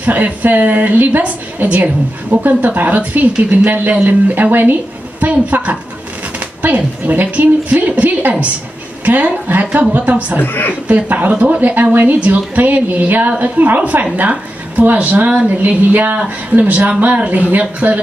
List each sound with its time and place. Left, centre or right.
0.0 s speech: right
5.2 s speech: right
10.4 s a woman's voice: left
10.9 s speech: right
11.6 s a woman's voice: right